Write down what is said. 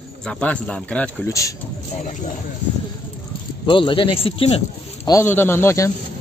Запас, домкрат, ключ holatlari. Bo'ldi aka, Nexia 2mi? Hozir o'taman akam.